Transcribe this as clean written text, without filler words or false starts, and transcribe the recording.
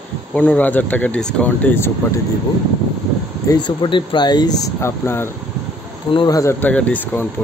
15,000 টাকা ডিসকাউন্টে এই সোফাটি দিব। এই সোফাটির প্রাইস আপনার 15,000 টাকা ডিসকাউন্ট।